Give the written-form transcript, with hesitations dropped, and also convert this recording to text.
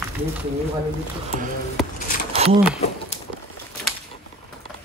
Listo, igual listo.